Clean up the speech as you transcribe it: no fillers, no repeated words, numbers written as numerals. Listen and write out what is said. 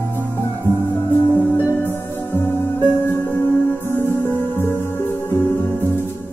(no speech)